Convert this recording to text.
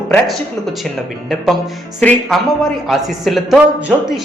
ప్రేక్షకులకు చిన్న విన్నపం. శ్రీ అమ్మవారి ఆశీస్సులతో జ్యోతిష్.